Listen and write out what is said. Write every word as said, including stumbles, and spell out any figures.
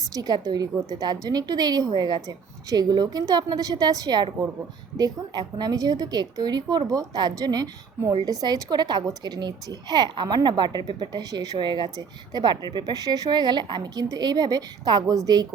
Sticker তৈরি করতে, তার জন্য একটু দেরি হয়ে গেছে। সেগুলোও কিন্তু আপনাদের সাথে আজ শেয়ার করব। দেখুন, এখন আমি যেহেতু কেক তৈরি করব, তার জন্যে মোল্ডের সাইজ করে কাগজ কেটে নিচ্ছি। হ্যাঁ, আমার না বাটার পেপারটা শেষ হয়ে গেছে, তাই বাটার পেপার শেষ হয়ে গেলে আমি কিন্তু এইভাবে কাগজ দিয়েই।